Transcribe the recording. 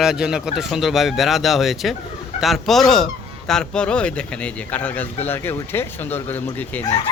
জন্য কত সুন্দরভাবে বেড়া দেওয়া হয়েছে, তারপরও এই দেখেন, এই যে কাঁঠাল গাছগুলোকে উঠে সুন্দর করে মুরগি খেয়ে নিয়েছে।